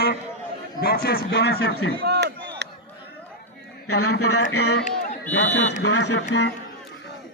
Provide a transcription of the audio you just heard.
Versus Ganesh FC. Talanpada A versus Ganesh FC.